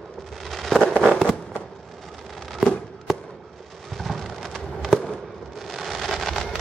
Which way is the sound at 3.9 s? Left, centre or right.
Centre.